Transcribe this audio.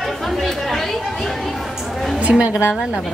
Sí me agrada, la verdad.